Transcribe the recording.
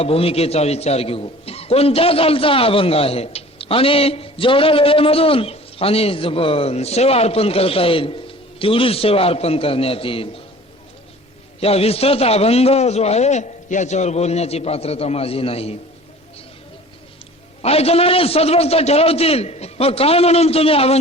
भूमिकेचा विचार घेऊ. कोणत्या कालचा अभंग आहे आणि जेवढ्या वेळेमधून आणि सेवा अर्पण करता येईल तेवढीच सेवा अर्पण करण्यात येईल. या विस्तृत अभंग जो आहे याच्यावर बोलण्याची पात्रता माझी नाही. ऐकणारे सद्भक्त ठरवतील, मग काय म्हणून तुम्ही अभंग.